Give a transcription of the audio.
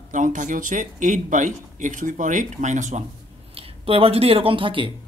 তাহলে থাকে হচ্ছে 8 by x to the power 8 minus 1। তো এবার যদি এরকম থাকে।